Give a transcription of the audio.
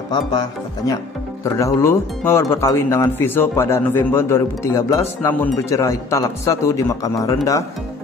Apa-apa, katanya. Terdahulu, Mawar berkahwin dengan Fizo pada November 2013 namun bercerai talak satu di Mahkamah Rendah.